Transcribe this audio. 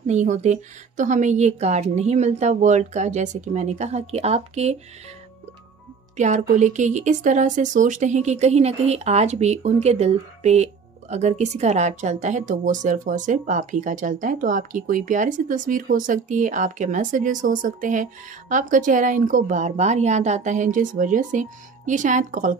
नहीं होते तो हमें ये कार्ड नहीं मिलता वर्ल्ड का। जैसे कि मैंने कहा कि आपके प्यार को लेके ये इस तरह से सोचते हैं कि कहीं ना कहीं आज भी उनके दिल पे अगर किसी का राज चलता है तो वो सिर्फ और सिर्फ आप ही का चलता है। तो आपकी कोई प्यारी सी तस्वीर हो सकती है, आपके मैसेजेस हो सकते हैं, आपका चेहरा इनको बार बार याद आता है, जिस वजह से ये शायद कॉल।